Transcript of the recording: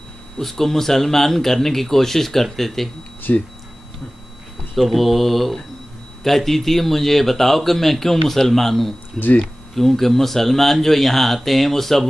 उसको मुसलमान करने की कोशिश करते थे। जी। तो वो कहती थी मुझे बताओ कि मैं क्यों मुसलमान हूँ। जी। क्योंकि मुसलमान जो यहाँ आते हैं वो सब।